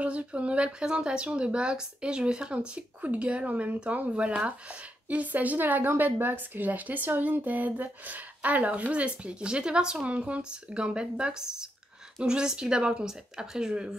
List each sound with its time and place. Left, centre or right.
0.0 s a woman's voice: right
10.0 s speech: right